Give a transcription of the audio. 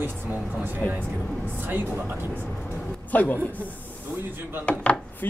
い質問かもしれないですけど、最後が秋です。最後は秋です。どういう順番なんでしょう。